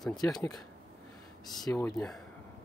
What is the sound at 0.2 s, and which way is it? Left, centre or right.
Speech, centre.